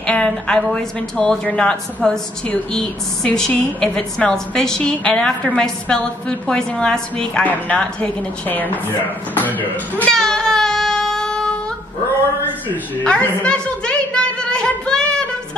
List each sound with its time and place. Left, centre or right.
0.0 s speech: centre
8.5 s speech: left
10.1 s music: centre
13.0 s a sound: centre